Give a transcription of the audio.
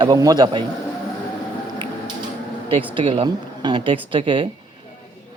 এবং মজা পাই। টেক্সটে গেলাম, হ্যাঁ, টেক্সট থেকে।